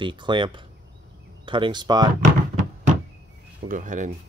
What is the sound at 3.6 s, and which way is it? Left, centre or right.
Speech, right.